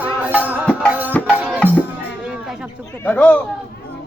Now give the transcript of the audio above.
দেখো।